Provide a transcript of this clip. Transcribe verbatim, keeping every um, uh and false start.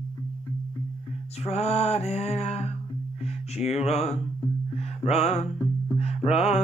It's running out. She run, run, run.